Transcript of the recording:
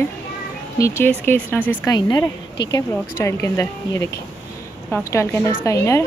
नीचे इसके इस तरह से इसका इनर है, ठीक है, फ्रॉक स्टाइल के अंदर। ये देखिए फ्रॉक स्टाइल के अंदर इसका इनर।